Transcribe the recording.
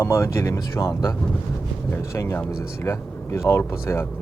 Ama önceliğimiz şu anda Schengen vizesiyle bir Avrupa seyahati.